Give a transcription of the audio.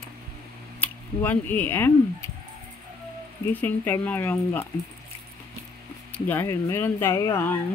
1 a.m. Gising tayo, mga langga. Dahil meron tayong